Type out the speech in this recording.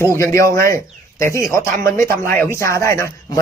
ถูกอย่างเดียวไง แต่ที่เขาทำมันไม่ทำลายอวิชชาได้นะ